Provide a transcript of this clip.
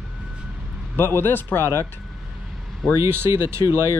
But with this product, where you see the two layers